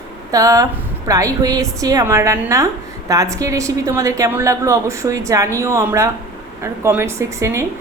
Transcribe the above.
তা প্রায় হয়ে এসছে আমার রান্না। তা আজকের রেসিপি তোমাদের কেমন লাগলো অবশ্যই জানিও আমরা আর কমেন্ট সেকশানে।